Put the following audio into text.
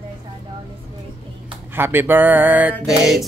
Son, the Holy Spirit. Amen. Happy birthday.